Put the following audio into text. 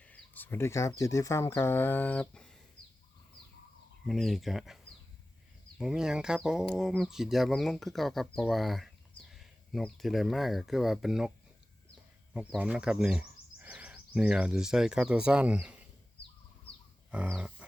สวัสดีครับเจทีฟาร์มครับ มื้อนี้ก็ บ่มีหยังครับผมฉีดยาบำรุงคือเก่าครับเพราะว่า นกที่ได้มาก็คือว่าเป็นนกปลอมนะครับนี่ อาจจะใส่คาโตซัน